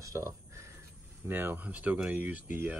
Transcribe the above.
Stuff. Now, I'm still going to use the